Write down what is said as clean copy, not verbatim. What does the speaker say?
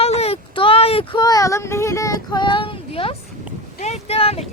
Doğayı koyalım, nehirleri koyalım diyoruz. Ve devam ediyoruz.